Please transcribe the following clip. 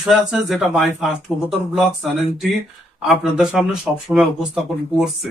আছে যেটা my first কবুতর ব্লগ চ্যানেলটি আপনাদের সামনে সবসময় উপস্থাপন করছে।